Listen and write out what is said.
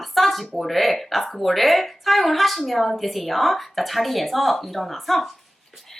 마사지 볼을, 라스크볼을 사용을 하시면 되세요. 자, 자리에서 일어나서.